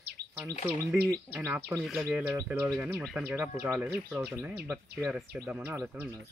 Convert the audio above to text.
Funds ఉండి ఆయన ఆపుకొని ఇట్లా చేయలేదో తెలియదు, కానీ మొత్తానికి అయితే అప్పుడు కాలేదు, ఇప్పుడు అవుతున్నాయి. బట్ టీఆర్ఎస్ చేద్దామని ఆలోచన ఉన్నది.